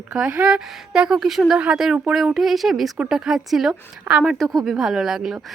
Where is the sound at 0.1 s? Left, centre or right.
Centre.